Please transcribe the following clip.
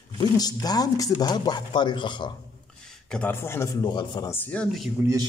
بغيت نشدها نكتبها بواحد الطريقة أخرى. كتعرفوا حنا في اللغة الفرنسية ملي كيقول لي.